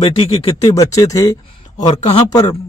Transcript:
बेटी के कितने बच्चे थे और कहाँ पर?